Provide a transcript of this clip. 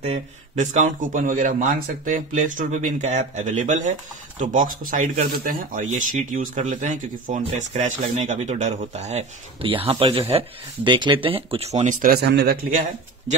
हैं, discount coupon वगैरह मांग सकते हैं। प्ले स्टोर पे भी इनका ऐप अवेलेबल है। तो बॉक्स को साइड कर देते हैं और ये शीट यूज कर लेते हैं, क्योंकि फोन पे स्क्रैच लगने का भी तो डर होता है। तो यहाँ पर जो है देख लेते हैं, कुछ फोन इस तरह से हमने रख लिया है। जब